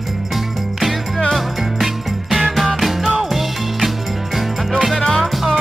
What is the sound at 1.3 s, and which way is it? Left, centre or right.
Music, centre.